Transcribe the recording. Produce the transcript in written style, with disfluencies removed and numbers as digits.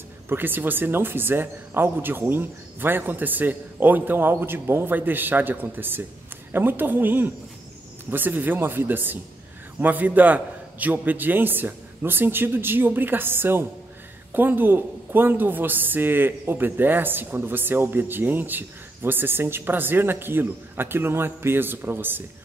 Porque se você não fizer, algo de ruim vai acontecer, ou então algo de bom vai deixar de acontecer. É muito ruim você viver uma vida assim, uma vida de obediência no sentido de obrigação. Quando você obedece, quando você é obediente, você sente prazer naquilo, aquilo não é peso para você.